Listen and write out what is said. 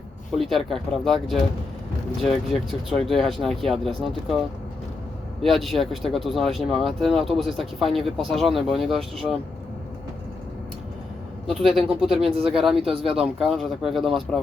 Po literkach, prawda? Gdzie chce człowiek dojechać, na jaki adres. No tylko ja dzisiaj jakoś tego tu znaleźć nie mam. A ten autobus jest taki fajnie wyposażony, bo nie dość, że no tutaj ten komputer między zegarami to jest wiadomka, że tak powiem, wiadoma sprawa.